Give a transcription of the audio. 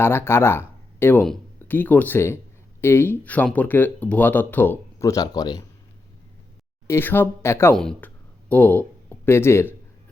তারা কারা এবং কী করছে এই সম্পর্কে ভুয়া তথ্য প্রচার করে। এসব অ্যাকাউন্ট ও পেজের।